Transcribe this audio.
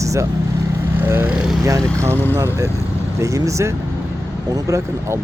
Size yani kanunlar lehimize, onu bırakın.